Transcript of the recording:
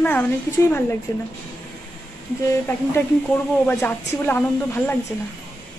না, মানে কিছুই ভাল লাগছে না, যে প্যাকিং ট্যাকিং করবো বা যাচ্ছি বলে আনন্দ ভাল লাগছে না।